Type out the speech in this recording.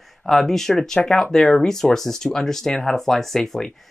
Be sure to check out their resources to understand how to fly safely.